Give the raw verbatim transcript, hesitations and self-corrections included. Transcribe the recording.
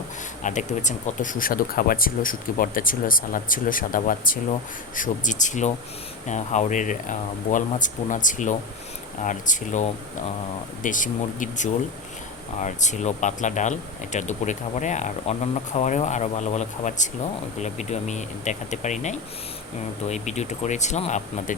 আর দেখতে পাচ্ছেন কত সুস্বাদু খাবার ছিল, শুটকি ভর্তা ছিল, সালাদ ছিল, সাদা ভাত ছিল, সবজি ছিল, হাওরের বোয়াল মাছ পোনা ছিল, আর ছিল দেশি মুরগির ঝোল, আর ছিল পাতলা ডাল। এটা দুপুরে খাবারে। আর অন্যান্য খাবারেও আরও ভালো ভালো খাবার ছিল, ওইগুলো ভিডিও আমি দেখাতে পারি নাই। তো এই ভিডিওটা করেছিলাম আপনাদের।